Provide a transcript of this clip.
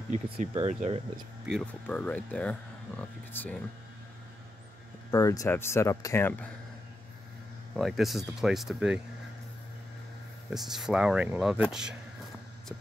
You can see birds everywhere. There's a beautiful bird right there. I don't know if you can see him. Birds have set up camp. Like, this is the place to be. This is flowering lovage. It's a